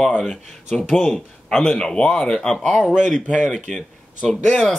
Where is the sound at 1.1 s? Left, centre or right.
Centre.